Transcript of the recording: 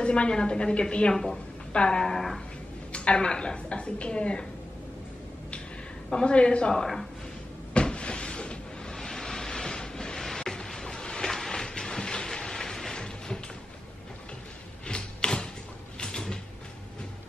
Si mañana tenga de qué tiempo para armarlas, así que vamos a hacer eso ahora.